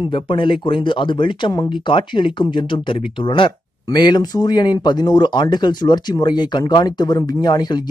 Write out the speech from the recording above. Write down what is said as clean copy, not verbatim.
வெப்பநிலை குறைந்து அது வெளிச்சம் மங்கி காட்சியளிக்கும் என்றும் தெரிவித்துள்ளனர். மேலும் சூரியனின் 11 ஆண்டுகள் சுழற்சி முறையை கண்காணித்து வரும் விஞ்ஞானிகள்.